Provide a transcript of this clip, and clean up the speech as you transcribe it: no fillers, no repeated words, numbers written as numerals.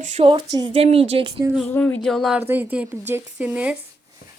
Short izlemeyeceksiniz. Uzun videolarda izleyebileceksiniz.